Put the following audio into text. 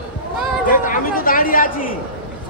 আমি তো দাঁড়িয়ে আছি।